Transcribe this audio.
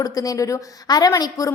കൊടുക്കുന്നതിന്റെ ഒരു അരമണിക്കൂർ.